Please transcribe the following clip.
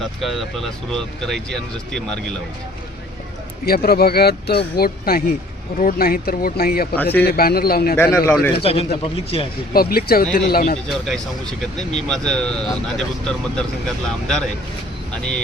तात्काळ आपल्याला सुरुवात करायची आणि रस्ते मार्गी लावायचे. या प्रभागात वोट नाही, रोड नाही तर वोट नाही या पद्धतीने बॅनर लावण्यात आले होते. बॅनर लावले. पब्लिकच्या वतीने नाही, मी लावण्यात त्याच्यावर काही सांगू शकत नाही. मी माझं नांदेड उत्तर मतदारसंघातला आमदार आहे आणि.